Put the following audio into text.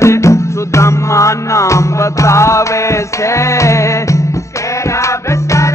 सुदामा नाम बतावे से।